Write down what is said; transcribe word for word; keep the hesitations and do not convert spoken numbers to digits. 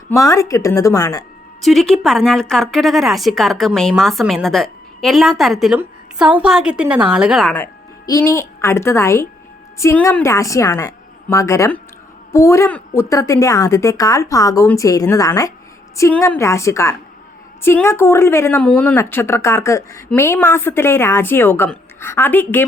മാറിക്കിട്ടുന്നതുമാണ്. ചുരുക്കി പറഞ്ഞാൽ കർക്കിടക രാശിക്കാർക്ക് മെയ് മാസം എന്നത് എല്ലാ തരത്തിലും സൗഭാഗ്യത്തിന്റെ നാളുകളാണ്. ഇനി അടുത്തതായി ചിങ്ങം രാശിയാണ്. മകരം, പൂരം, ഉത്രത്തിന്റെ ആദ്യത്തെ കാൽ ഭാഗവും ചേരുന്നതാണ് ചിങ്ങം രാശിക്കാർ. ചിങ്ങക്കൂറിൽ വരുന്ന മൂന്ന് നക്ഷത്രക്കാർക്ക് മെയ് മാസത്തിലെ രാജയോഗം അതിഗ.